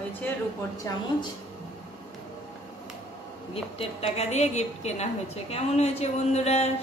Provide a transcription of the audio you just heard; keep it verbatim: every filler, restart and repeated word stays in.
হয়েছে রূপোর চামচ, গিফটের টাকা দিয়ে গিফট কেনা হয়েছে। কেমন হয়েছে বন্ধুরা?